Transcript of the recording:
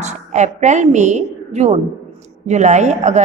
April, May, June, July, August.